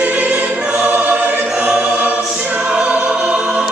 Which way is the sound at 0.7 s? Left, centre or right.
Right.